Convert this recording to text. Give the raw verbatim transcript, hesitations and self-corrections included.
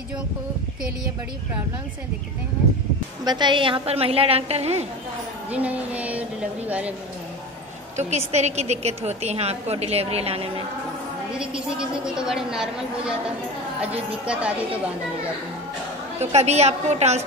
मरीजों को के लिए बड़ी प्रॉब्लम्स हैं, दिक्कतें हैं। बताइए, यहाँ पर महिला डॉक्टर हैं? जी नहीं है, डिलीवरी वाले भी हैं। तो किस तरह की दिक्कत होती है आपको डिलीवरी लाने में? दीदी किसी किसी को तो बड़े नॉर्मल हो जाता है और जो दिक्कत आती है तो बांध ले जाती है। तो कभी आपको ट्रांस।